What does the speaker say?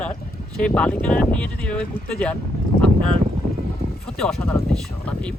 সেই বালিকানা নিয়ে যদি এভাবে ঘুরতে যান, আপনার সত্যি অসাধারণ দৃশ্য। অর্থাৎ এই।